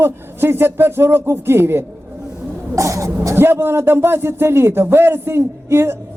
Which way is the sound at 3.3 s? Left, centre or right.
Right.